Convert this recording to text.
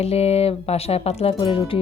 বাসায় পাতলা করে রুটি।